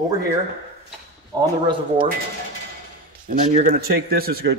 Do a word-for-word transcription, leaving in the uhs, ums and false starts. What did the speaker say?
Over here on the reservoir. And then you're gonna take this, it's gonna